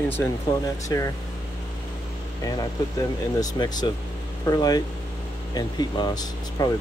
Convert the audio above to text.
In Clonex here, and I put them in this mix of perlite and peat moss. It's probably